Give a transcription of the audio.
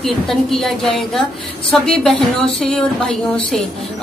कीर्तन किया जाएगा। सभी बहनों से और भाइयों से।